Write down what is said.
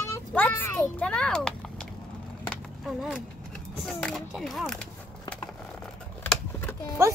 Let's take them out. Oh no. Didn't help.